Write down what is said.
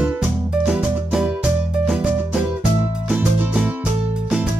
(no speech)